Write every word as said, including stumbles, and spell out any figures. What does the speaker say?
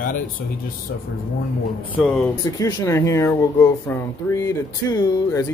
Got it, so he just suffers one more. So Executioner here will go from three to two as he